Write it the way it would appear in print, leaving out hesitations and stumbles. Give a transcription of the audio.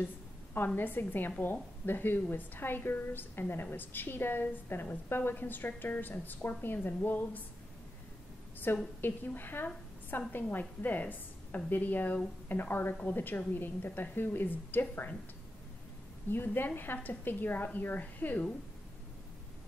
On this example, the who was tigers, and then it was cheetahs, then it was boa constrictors and scorpions and wolves. So if you have something like this, a video, an article that you're reading, that the who is different, you then have to figure out your who.